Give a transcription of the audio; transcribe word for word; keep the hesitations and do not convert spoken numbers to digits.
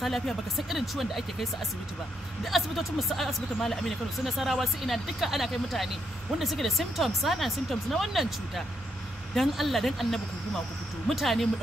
Lafiya baka san irin ciwon da ake kai su asibiti ba. Da asibitocin mu, asibitin Malam Aminu Kano, su Nasarawa, su ina, dukkan ana kai mutane wanda suke da symptoms, sign and symptoms na wannan cuta. Dan Allah, dan Annabi, ku guma ku fito mutane mu.